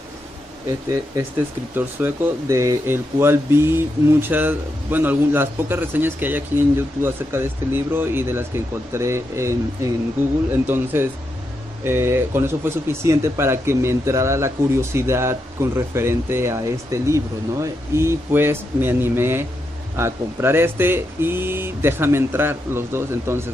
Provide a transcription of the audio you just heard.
Este escritor sueco, de el cual vi muchas, bueno, las pocas reseñas que hay aquí en YouTube acerca de este libro y de las que encontré en Google. Entonces, con eso fue suficiente para que me entrara la curiosidad con referente a este libro, ¿no? Y pues me animé a comprar este y Déjame entrar, los dos. Entonces.